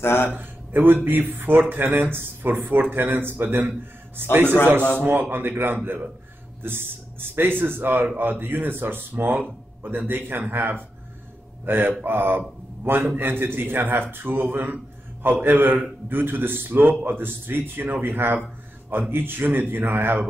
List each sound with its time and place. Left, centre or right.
0.0 s speech: left
0.3 s a man's voice: right